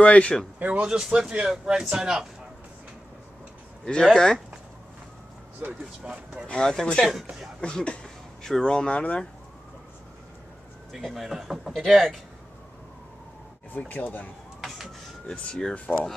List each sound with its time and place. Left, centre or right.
0.0 s speech: left
0.7 s speech: right
0.9 s speech: centre
3.8 s speech: centre
5.6 s speech: right
6.4 s speech: centre
10.9 s speech: centre
13.7 s speech: left
15.2 s speech: centre